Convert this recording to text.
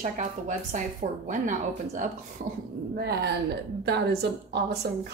Check out the website for when that opens up. Oh man, that is an awesome